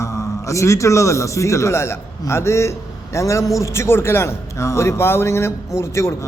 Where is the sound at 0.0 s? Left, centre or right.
Left.